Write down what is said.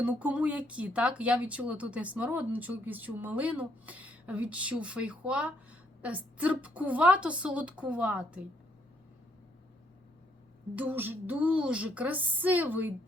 Ну, кому які, так? Я відчула тут і смородину, чоловік відчув малину, відчув фейхоа, терпкувато-солодкуватий. Дуже, дуже красивий.